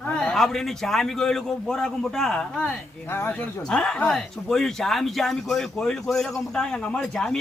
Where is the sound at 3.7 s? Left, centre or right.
Centre.